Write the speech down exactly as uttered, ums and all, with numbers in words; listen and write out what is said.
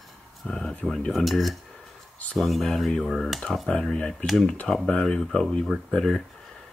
Uh, if you want to do under slung battery or top battery, I presume the top battery would probably work better.